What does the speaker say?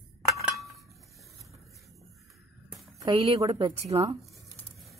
கையிலேயே கூட பறிச்சிக்கலாம்.